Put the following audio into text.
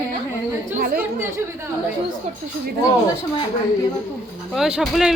ভালোই করতে সুবিধা হবে। চুজ করতে সুবিধা হবে। সময় আন্টি আবার খুব ও সবগুলো।